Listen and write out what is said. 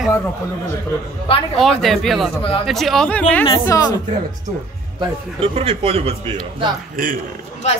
Stvarno poljubili prvi put. Ovde je bilo. Znači, ovo je mesto. Krevet tu. To je prvi poljubac bio. Da.